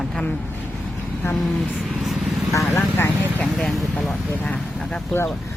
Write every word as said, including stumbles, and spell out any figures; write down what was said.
ทำ ทำ อ่าร่างกายให้แข็งแรงอยู่ตลอดเวลานะคะเพื่อ